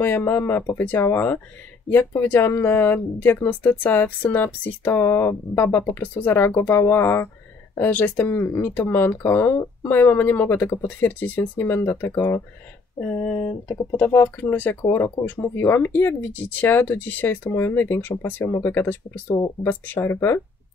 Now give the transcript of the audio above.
Moja mama powiedziała, jak powiedziałam na diagnostyce w Synapsis, to baba po prostu zareagowała, że jestem mitomanką. Moja mama nie mogła tego potwierdzić, więc nie będę tego podawała. W każdym razie około roku już mówiłam i jak widzicie, do dzisiaj jest to moją największą pasją. Mogę gadać po prostu bez przerwy.